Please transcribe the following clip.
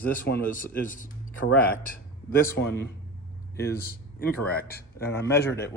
This one is correct. This one is incorrect, and I measured it.